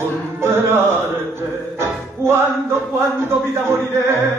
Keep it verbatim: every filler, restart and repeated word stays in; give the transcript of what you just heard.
Encontrarte, cuando, cuando vida moriré.